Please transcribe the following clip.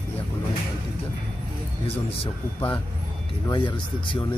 La colonia Pantitlán es donde se ocupa que no haya restricciones.